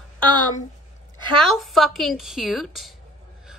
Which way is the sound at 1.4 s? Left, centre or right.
Centre.